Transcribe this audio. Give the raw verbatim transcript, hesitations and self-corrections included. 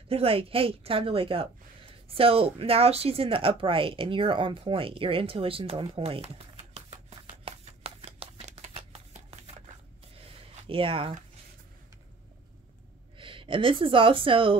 They're like, hey, time to wake up. So now she's in the upright and you're on point. Your intuition's on point. Yeah. And this is also